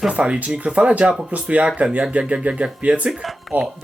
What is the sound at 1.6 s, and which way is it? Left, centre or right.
Speech, right.